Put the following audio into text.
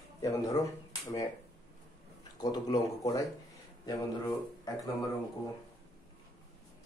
যেমন ধরো আমি কতগুলো অঙ্ক করাই, যেমন ধরো 1 নম্বর অঙ্ক।